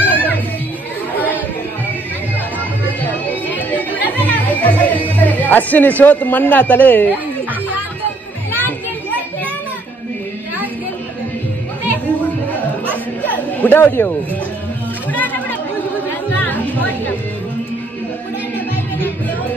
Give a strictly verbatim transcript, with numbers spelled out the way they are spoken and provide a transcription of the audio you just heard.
ಅಶ್ವಿನಿ ಸೋತ್ ಮಣ್ಣ ತಲೆ. ಕುಡಾವಡಿಯವು.